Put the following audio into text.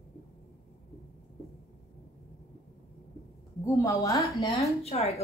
Gumawa ng chart.